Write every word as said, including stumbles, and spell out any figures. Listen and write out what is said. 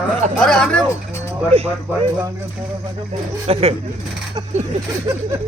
अरे आण रे. But but but.